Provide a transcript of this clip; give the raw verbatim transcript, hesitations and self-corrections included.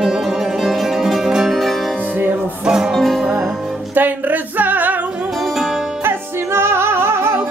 Se ele fala, tem razão, é sinal.